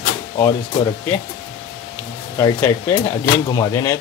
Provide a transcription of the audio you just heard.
और इसको रख के राइट साइड पे अगेन घुमा देना है।